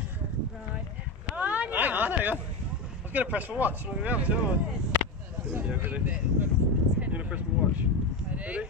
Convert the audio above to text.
Right. Hang on, hang on. I was going to press my watch. I'm not going to be able to, am I? Yeah, ready? I'm going to press my watch. Ready?